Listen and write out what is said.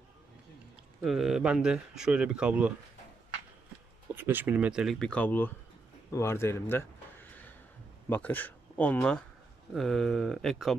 Ben de şöyle bir kablo, 35 milimetrelik bir kablo vardı elimde. Bakır. Onunla ek kablo.